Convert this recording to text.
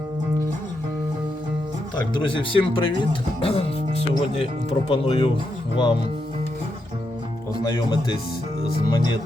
Так, друзі, всім привіт! Сьогодні пропоную вам ознайомитись з монетою.